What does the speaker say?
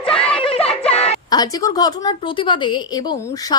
আরজিকর ঘটনার প্রতিবাদে এবং